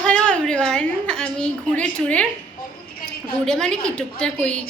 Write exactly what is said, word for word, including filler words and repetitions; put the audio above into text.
Hello everyone, আমি ঘুরে টুরে, ঘুরে মানে কি টুকটাক ওই।